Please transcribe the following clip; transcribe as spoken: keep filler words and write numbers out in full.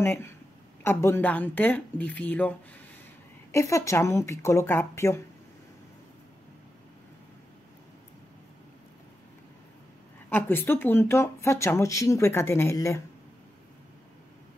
Abbondante di filo e facciamo un piccolo cappio. A questo punto facciamo cinque catenelle.